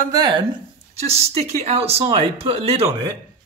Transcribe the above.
And then just stick it outside, put a lid on it.